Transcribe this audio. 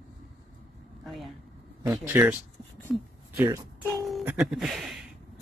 Oh, yeah. Cheers. Cheers. Cheers. Ding.